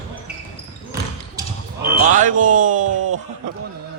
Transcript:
아이고. 이거는.